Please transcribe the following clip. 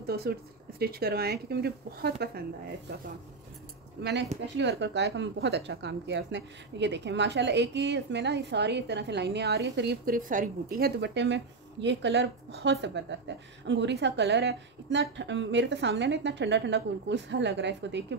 दो suit stitch करवाए हैं क्योंकि मुझे बहुत पसंद आया इसका काम। मैंने स्पेशली वर्कर कहा है कि बहुत अच्छा काम किया उसने। ये देखें माशाल्लाह, एक ही इसमें ना ये सारी इस तरह से लाइनें आ रही है, करीब करीब सारी बूटी है दुपट्टे में। ये कलर बहुत ज़बरदस्त है, अंगूरी सा कलर है। इतना मेरे तो सामने ना इतना ठंडा ठंडा कूल कूल सा लग रहा है इसको देख के।